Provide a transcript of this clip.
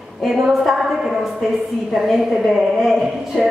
E nonostante che non stessi per niente bene, c'era